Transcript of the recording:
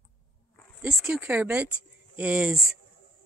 This cucurbit is